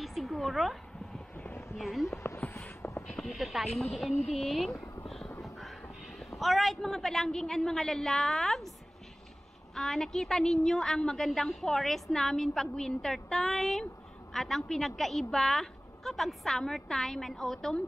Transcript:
Siguro. Yan. Dito tayo mag-ending. Alright, mga palangging and mga lalabs. Nakita ninyo ang magandang forest namin pag winter time at ang pinagkaiba kapag summer time and autumn.